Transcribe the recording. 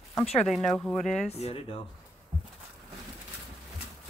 I'm sure they know who it is. Yeah, they do.